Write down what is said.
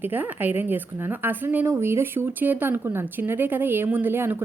Iron చేసుకున్నాను. అసలు నేను వీడియో షూట్ చేయొద్దు అనుకున్నాను, చిన్నదే కదా ఏముందిలే అనుకున్నాను.